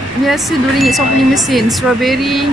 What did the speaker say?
Biasa RM2.95. Strawberry.